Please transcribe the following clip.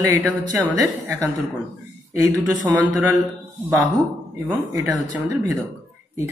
এটা হচ্ছে আমাদের একান্তর কোণ, এই দুটো সমান্তরাল বাহু এবং এটা হচ্ছে আমাদের ভেদক।